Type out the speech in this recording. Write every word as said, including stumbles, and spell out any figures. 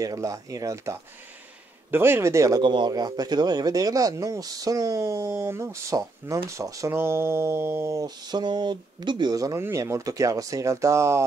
In realtà. Dovrei rivederla Gomorra, perché dovrei rivederla, non sono... non so, non so, sono... sono dubbioso, non mi è molto chiaro se in realtà.